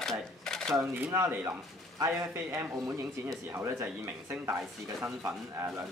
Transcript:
就係上年啦嚟臨 IFAM 澳門影展嘅時候咧，就係以明星大使嘅身份亮。